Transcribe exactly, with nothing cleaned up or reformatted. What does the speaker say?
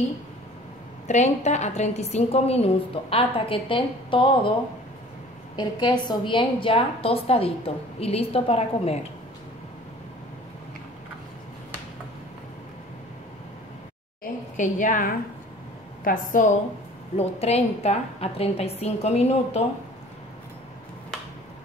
treinta a treinta y cinco minutos hasta que esté todo el queso bien ya tostadito y listo para comer. Que ya pasó los treinta a treinta y cinco minutos.